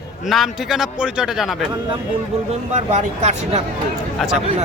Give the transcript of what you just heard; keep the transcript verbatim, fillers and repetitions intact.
নাম, ঠিকানা, পরিচয়টা জানাবেন। আমার নাম বুলবুল মেম্বার, বাড়ি কাশীনাথপুর। আচ্ছা।